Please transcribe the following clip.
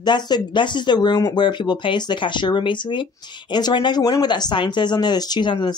This is the room where people pay, so the cashier room basically. And so right now, if you're wondering what that sign says on there, there's two signs on the